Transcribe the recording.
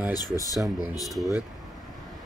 Nice resemblance to it.